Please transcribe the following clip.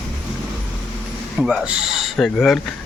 बस हे घर.